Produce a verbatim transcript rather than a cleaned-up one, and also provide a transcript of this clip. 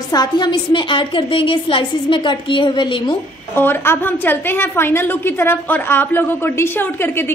साथ ही हम इसमें ऐड कर देंगे स्लाइसेस में कट किए हुए लीमू। और अब हम चलते हैं फाइनल लुक की तरफ और आप लोगों को डिश आउट करके।